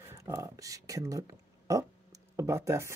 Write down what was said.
She can look up about that.